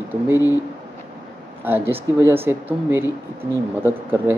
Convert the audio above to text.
जिसकी वजह से तुम मेरी इतनी मदद कर रहे।